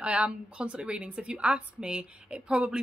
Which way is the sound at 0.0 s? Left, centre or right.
Right.